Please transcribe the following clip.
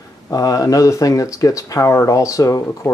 Another thing that gets powered also, of course,